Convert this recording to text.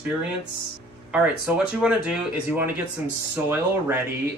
Experience. All right, so what you want to do is you want to get some soil ready.